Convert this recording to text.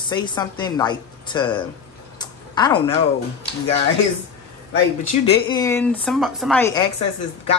Say something like to, I don't know, you guys. Like, but you didn't. Somebody access has got.